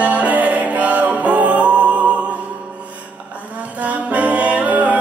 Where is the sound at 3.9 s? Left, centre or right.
Centre.